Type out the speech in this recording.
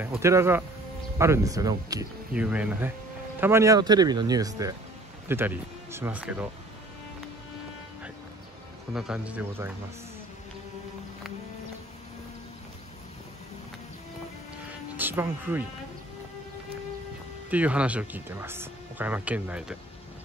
お寺があるんですよね、大きい有名なね。たまにテレビのニュースで出たりしますけど、はい、こんな感じでございます。一番古いっていう話を聞いてます、岡山県内で。